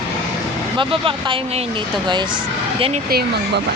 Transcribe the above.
Bababa tayo ngayon dito, guys. Ganito yung magbaba.